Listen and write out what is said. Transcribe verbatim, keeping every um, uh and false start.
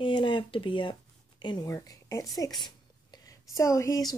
And I have to be up and work at six. So he's